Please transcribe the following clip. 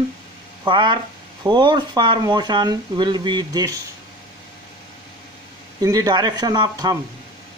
For force for motion will be this in the direction of thumb.